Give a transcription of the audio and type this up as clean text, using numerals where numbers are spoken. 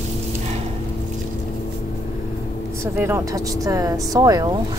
So they don't touch the soil.